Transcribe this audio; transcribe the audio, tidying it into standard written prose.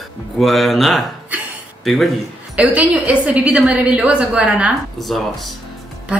Гуарана. Переводи. Eu tenho essa bebida maravilhosa, Guaraná. За вас.